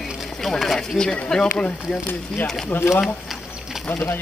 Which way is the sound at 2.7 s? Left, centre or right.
Left.